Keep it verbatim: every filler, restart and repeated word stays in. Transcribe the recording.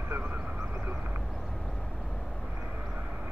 Seven and November two.